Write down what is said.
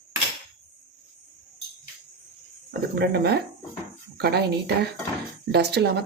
அதுக்கு முன்னாடி நம்ம கடாய் நீட்டாக டஸ்ட் இல்லாமல்.